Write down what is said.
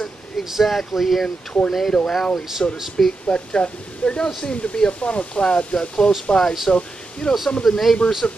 Exactly in Tornado Alley, so to speak, but there does seem to be a funnel cloud close by. So, you know, some of the neighbors have